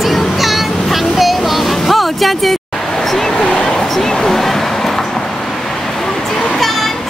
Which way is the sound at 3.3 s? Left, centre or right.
Left.